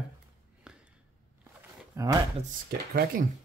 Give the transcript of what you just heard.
Alright, let's get cracking.